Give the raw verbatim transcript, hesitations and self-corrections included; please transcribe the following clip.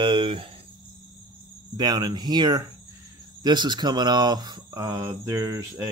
Down in here, this is coming off. Uh, there's a